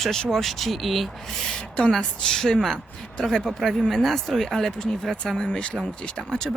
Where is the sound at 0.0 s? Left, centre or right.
Centre.